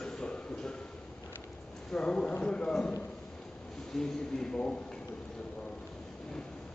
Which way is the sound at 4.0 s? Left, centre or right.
Centre.